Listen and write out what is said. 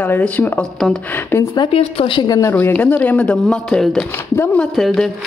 Dalej lecimy odtąd. Więc najpierw co się generuje? Generujemy dom Matyldy. Dom Matyldy.